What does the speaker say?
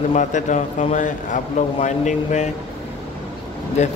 मारते समय आप लोग वाइंडिंग में देख।